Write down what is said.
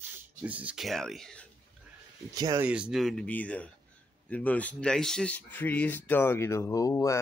This is Callie. And Callie is known to be the most nicest, prettiest dog in the whole wide